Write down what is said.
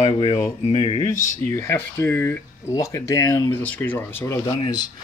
Flywheel moves, you have to lock it down with a screwdriver. So what I've done is